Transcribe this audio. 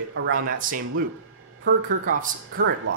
Around that same loop, per Kirchhoff's current law.